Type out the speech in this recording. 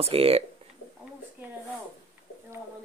Scared. I'm not scared at all.